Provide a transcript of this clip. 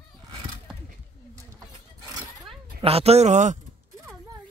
راح اطيرها.